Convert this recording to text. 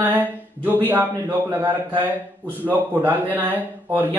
है, जो भी आपने लॉक लगा रखा है उस लॉक को डाल देना है और।